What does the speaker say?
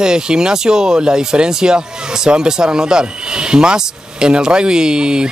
De gimnasio la diferencia se va a empezar a notar, más en el rugby.